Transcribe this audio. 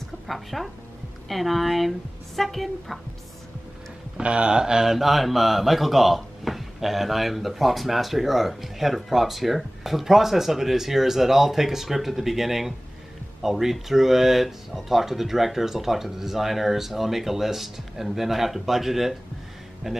Called Propshot, and I'm second props. And I'm Michael Gall, and I'm the props master here, or head of props here. So the process of it is here is that I'll take a script at the beginning, I'll read through it, I'll talk to the directors, I'll talk to the designers, and I'll make a list, and then I have to budget it. And